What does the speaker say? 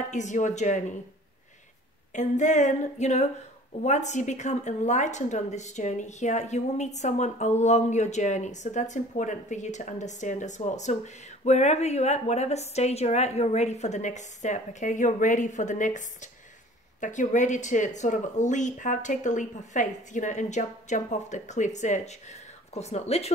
Is your journey. And then, once you become enlightened on this journey here, you will meet someone along your journey. So that's important for you to understand as well. So wherever you're at, whatever stage you're at, you're ready for the next step, okay? You're ready for the next, like you're ready to sort of leap, take the leap of faith, and jump off the cliff's edge. Of course, not literally.